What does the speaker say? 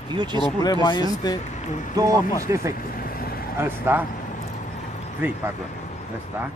Eu ce Problema spun că este două mici defecte. Ăsta, trei, pardon, ăsta.